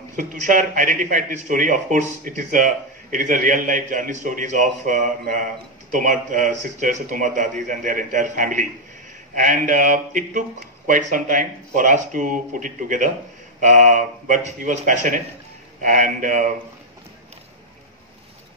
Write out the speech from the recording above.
So Tushar identified this story. Of course, it is a real life journey stories of Tomar sisters, Tomar Dadis, and their entire family. And it took quite some time for us to put it together. But he was passionate, and.